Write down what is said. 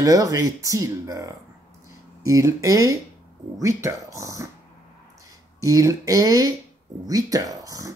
Quelle heure est-il? Il est 8 heures. Il est 8 heures.